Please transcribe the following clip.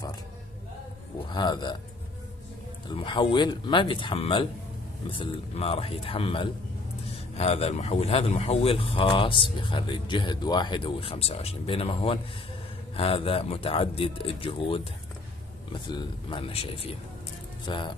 وهذا المحول ما بيتحمل مثل ما راح يتحمل هذا المحول. هذا المحول خاص بخرج جهد واحد هو 25، بينما هون هذا متعدد الجهود مثل ما لنا شايفين.